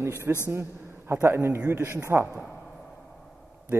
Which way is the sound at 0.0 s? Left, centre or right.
Right.